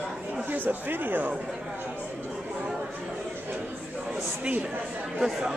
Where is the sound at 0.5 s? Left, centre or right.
Right.